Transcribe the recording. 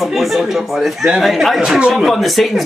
Don't choke on it. I threw up on the Satan's.